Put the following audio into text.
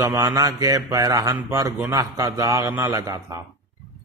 ज़माना के पैरहन पर गुनाह का दाग़ न लगा था।